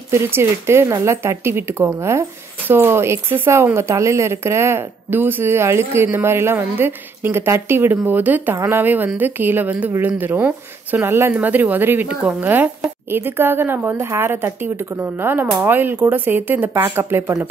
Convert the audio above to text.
பிரித்து விட்டு நல்லா தட்டி விட்டுக்கோங்க. ஸோ எக்ஸஸாக உங்கள் தலையில் இருக்கிற தூசு, அழுக்கு இந்த மாதிரிலாம் வந்து நீங்கள் தட்டி விடும்போது தானாகவே வந்து கீழே வந்து விழுந்துடும். ஸோ நல்லா இந்த மாதிரி உதறி விட்டுக்கோங்க. எதுக்காக நம்ம வந்து ஹேரை தட்டி விட்டுக்கணும்னா, நம்ம ஆயில் கூட சேர்த்து இந்த பேக் அப்ளை பண்ண.